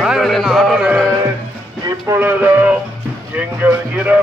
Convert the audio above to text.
இப்பொழுதும் எங்கள்.